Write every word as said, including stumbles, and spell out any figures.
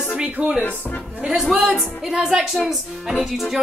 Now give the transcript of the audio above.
Three corners. It has words, it has actions. I need you to join.